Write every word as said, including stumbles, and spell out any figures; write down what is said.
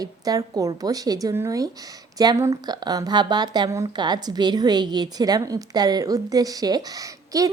ইফতার করব, সেজন্যই যেমন ভাবা তেমন কাজ, বের হয়ে গিয়েছিলাম ইফতারের উদ্দেশ্যে। কিন্তু।